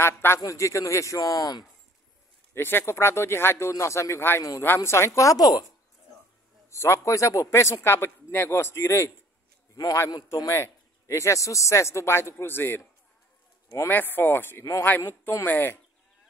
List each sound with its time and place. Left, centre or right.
0.0 s a man's voice: left
0.5 s speech: left
1.2 s speech: left
2.5 s a man's voice: left
6.7 s a man's voice: left
10.5 s speech: left
13.8 s speech: left
14.6 s a man's voice: left